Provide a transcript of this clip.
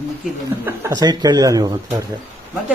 ಮಿಕ್ಕಿದ್ದೇನು. ಆ ಸೈಟ್ ಕೇಳಿಲ್ಲ ನೀವು ಮತ್ತೆ ಅವ್ರಿಗೆ? ಮತ್ತೆ.